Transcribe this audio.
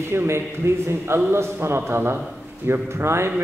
You make pleasing Allah subhanahu wa ta'ala your primary